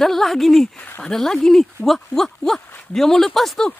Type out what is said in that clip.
Ada lagi nih, ada lagi nih. Wah, wah, wah. Dia mau lepas tuh.